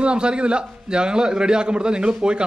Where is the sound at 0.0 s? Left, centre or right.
Right.